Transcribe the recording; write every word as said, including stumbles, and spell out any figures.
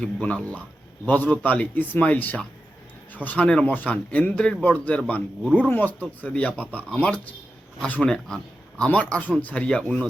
আল্লাহ। বজ্রতালি ইসমাইল শাহ, শ্মশানের মশান, ইন্দ্রের বর্জ্যের বান, গুরুর মস্তক সেদিয়া পাতা আমার আসনে আন, আমার আসন ছাড়িয়া অন্য।